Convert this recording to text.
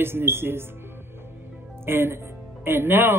Businesses. And now